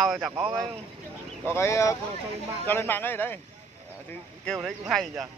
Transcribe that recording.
Chẳng có cái cho lên mạng ấy đấy. Thì kêu đấy cũng hay nhỉ.